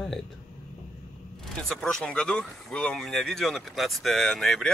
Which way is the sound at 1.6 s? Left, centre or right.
Centre.